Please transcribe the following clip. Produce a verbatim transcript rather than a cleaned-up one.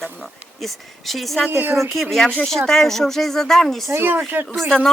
Давно. Із шістдесятих років. Я вже вважаю, що вже й за давністю Та я вже тут встановлено.